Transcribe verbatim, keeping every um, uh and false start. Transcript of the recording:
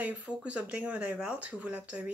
Je focust op dingen waar je wel het gevoel hebt dat je